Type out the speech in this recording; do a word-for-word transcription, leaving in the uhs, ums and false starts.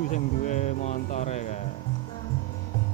Sing duwe montore kae.